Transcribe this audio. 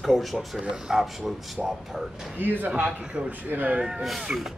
Coach looks like an absolute slop tart. He is a hockey coach in a suit.